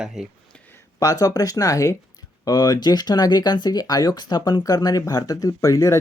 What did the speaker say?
आहे. पाचवा प्रश्न आहे, ज्येष्ठ नागरिकांसाठी आयोग स्थापन करणारे भारतातील पहिले राज्य.